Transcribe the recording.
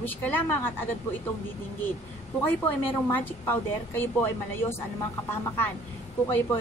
Wish ka lamang at agad po itong didinggin. Kung kayo po ay merong magic powder, kayo po ay malayo sa anumang kapahamakan. Kung kayo po ay